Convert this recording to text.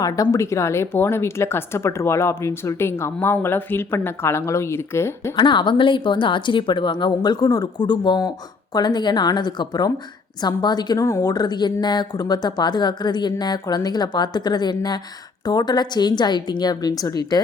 அடம் பிடிக்கிறாளே, போன வீட்டில் கஷ்டப்பட்டுருவாளோ அப்படின்னு சொல்லிட்டு எங்கள் அம்மா அவங்களாம் ஃபீல் பண்ண காலங்களும் இருக்குது. ஆனால் அவங்களே இப்போ வந்து ஆச்சரியப்படுவாங்க, உங்களுக்குன்னு ஒரு குடும்பம் குழந்தைங்கன்னு ஆனதுக்கப்புறம் சம்பாதிக்கணும்னு ஓடுறது என்ன, குடும்பத்தை பாதுகாக்கிறது என்ன, குழந்தைங்கள பார்த்துக்கிறது என்ன, டோட்டலாக சேஞ்ச் ஆகிட்டீங்க அப்படின்னு சொல்லிட்டு.